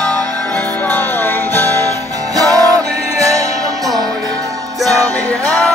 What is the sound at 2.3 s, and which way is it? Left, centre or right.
Music, right.